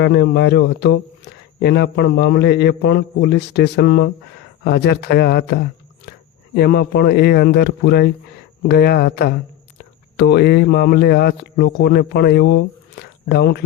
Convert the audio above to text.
માર્યો હતો એના પણ મામલે એ પણ પોલીસ સ્ટેશનમાં હાજર થયા હતા. એમાં પણ એ અંદર પુરાઈ ગયા હતા. તો એ મામલે આ લોકોને પણ એવો ડાઉટ.